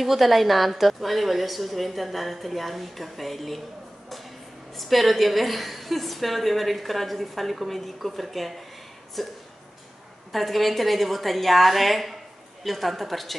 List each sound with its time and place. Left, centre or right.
0.0 s a woman's voice: centre
4.7 s a woman's voice: centre